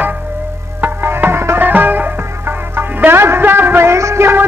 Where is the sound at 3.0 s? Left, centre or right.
Right.